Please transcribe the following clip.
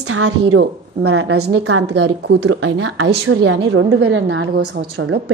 Star hero మన రజనీకాంత్ గారి కూతురు అయిన ఐశ్వర్యాని 2004 సంవత్సరంలో.